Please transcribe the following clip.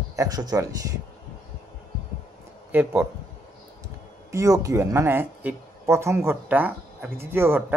144। এরপর POQN মানে এই প্রথম ঘরটা আর দ্বিতীয় ঘরটা।